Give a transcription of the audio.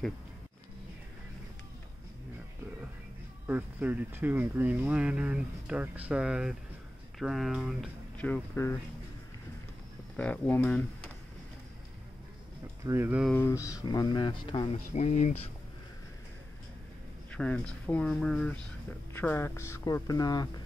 You got the Earth 32 and Green Lantern, Darkseid, Drowned, Joker, Batwoman. Got three of those, some unmasked Thomas Wayne's, Transformers, got Tracks, Scorponok.